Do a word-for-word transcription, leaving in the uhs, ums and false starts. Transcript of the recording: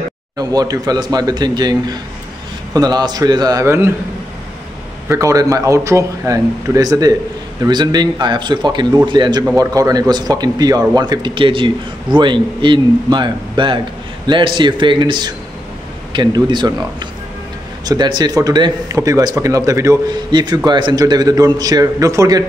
You know what you fellas might be thinking, from the last three days I haven't recorded my outro, and today's the day. The reason being, I absolutely fucking lutely enjoyed my workout, and it was a fucking P R, one fifty kilograms rowing in my bag. Let's see if Fake Needs can do this or not. So that's it for today. Hope you guys fucking love the video. If you guys enjoyed the video, don't share, don't forget.